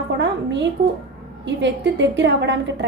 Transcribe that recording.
కూడా మీకు ఈ వ్యక్తి దగ్గర అవ్వడానికి ట్రై.